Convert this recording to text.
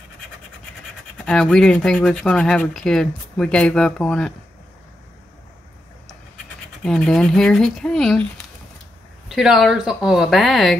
We didn't think we was going to have a kid. We gave up on it. And then here he came. $2 a bag.